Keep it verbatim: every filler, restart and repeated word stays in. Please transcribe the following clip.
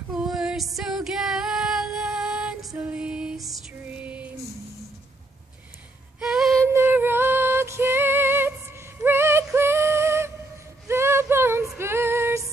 Were so gallantly streaming, and the rockets' red glare, the bombs bursting.